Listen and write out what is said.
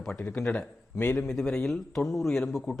பட்டிருக்கின்றன. மேலும் இதுவரையில் 90 எலும்புக்கூட்டு.